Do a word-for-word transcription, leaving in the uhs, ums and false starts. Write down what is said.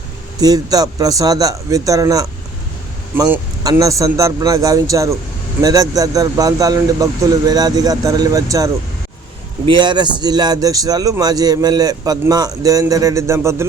తీర్థ ప్రసాద వితరణ, అన్న సంతర్పణ గావించారు. మెదక్ తదితర ప్రాంతాల నుండి భక్తులు వేలాదిగా తరలివచ్చారు. బీఆర్ఎస్ జిల్లా అధ్యక్షురాలు, మాజీ ఎమ్మెల్యే పద్మా దేవేందర్ రెడ్డి దంపతులు.